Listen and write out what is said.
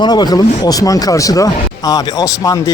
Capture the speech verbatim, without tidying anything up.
Osman'a bakalım. Osman karşıda. Abi Osman değil.